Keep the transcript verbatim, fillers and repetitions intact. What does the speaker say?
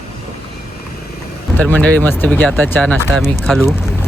तर मंडळी, मस्तपैकी आता चहा नाश्ता आम्ही खालू.